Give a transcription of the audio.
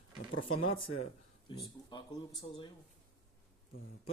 Профанація. Тобто, а коли ви писали заяву?